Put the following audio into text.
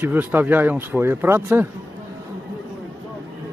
Wystawiają swoje prace.